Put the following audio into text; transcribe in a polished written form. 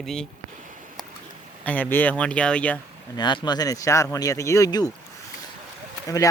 અહીંયા બે હોંડિયા આવી ગયા અને હાથમાં છે ને ચાર હોંડિયા થઈ ગયા. ગયું એટલે.